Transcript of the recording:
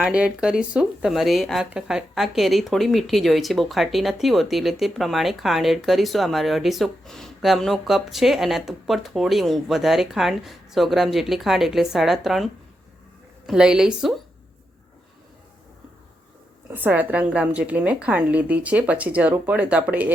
ખાંડ એડ કરીશું. તમારે આ કેરી થોડી મીઠી જ હોય છે, બહુ ખાટી નથી હોતી, એટલે તે પ્રમાણે ખાંડ એડ કરીશું. અમારે 250 ગ્રામનો કપ છે અને ઉપર થોડી હું વધારે ખાંડ, 100 ગ્રામ જેટલી ખાંડ, એટલે 3.5 લઈ લઈશું. 3.5 ગ્રામ જેટલી મેં ખાંડ લીધી છે. પછી જરૂર પડે તો આપણે.